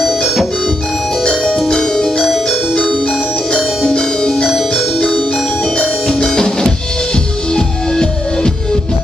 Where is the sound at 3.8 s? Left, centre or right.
Centre.